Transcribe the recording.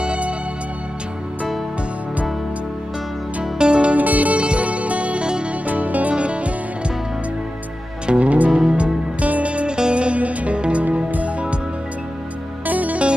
(no speech)